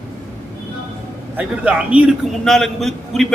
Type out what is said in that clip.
அதுக்கடுத்து அமீருக்கு முன்னால் என்பது குறிப்பா.